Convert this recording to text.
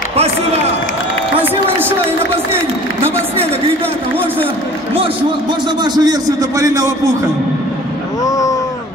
Спасибо! Спасибо большое! И напоследок, ребята, можно вашу версию «Тополиного пуха»?